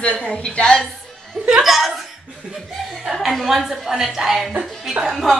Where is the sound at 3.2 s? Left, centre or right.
Centre.